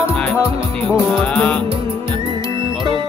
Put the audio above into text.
Này nó sẽ có tiếng. Đó. Volume.